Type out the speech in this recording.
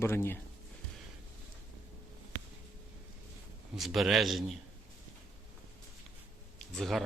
Збережені, збережені. З.